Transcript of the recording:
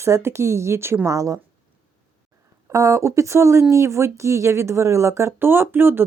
Все-таки її чимало. У підсоленій воді я відварила картоплю,